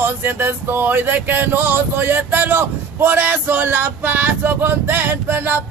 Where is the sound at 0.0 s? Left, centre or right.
Right.